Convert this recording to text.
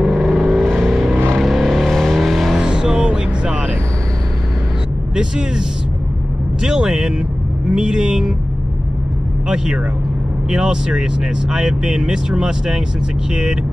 So exotic. This is Dylan meeting a hero. In all seriousness, I have been Mr. Mustang since a kid.